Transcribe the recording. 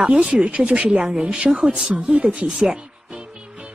也许这就是两人深厚情谊的体现。